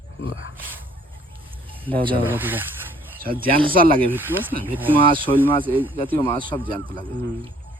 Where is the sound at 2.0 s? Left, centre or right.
Centre.